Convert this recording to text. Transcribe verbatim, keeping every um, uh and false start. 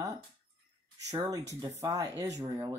Up? Surely to defy Israel.